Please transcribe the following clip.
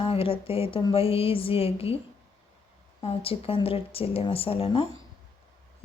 ಆಗಿರುತ್ತೆ. ತುಂಬ ಈಸಿಯಾಗಿ ನಾವು chicken red chilli ಮಸಾಲಾನ.